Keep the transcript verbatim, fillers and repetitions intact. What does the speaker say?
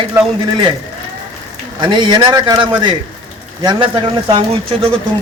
लावून दिलेली आहे आणि येणाऱ्या काळामध्ये यांना सगळ्यांना सांगू इच्छितो की तुम.